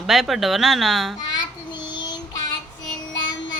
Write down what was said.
భయపడ్డావా నాన్న? కాదు, నేను కాదు చెల్లమ్మ.